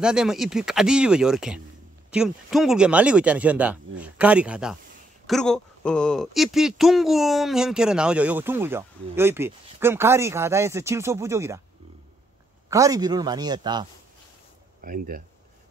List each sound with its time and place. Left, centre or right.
0.0 s speech: centre
12.6 s speech: centre
14.8 s speech: right